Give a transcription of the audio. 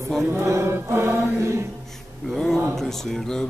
Femme de Paris, c'est la.